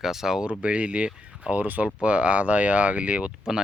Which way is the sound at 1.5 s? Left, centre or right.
Right.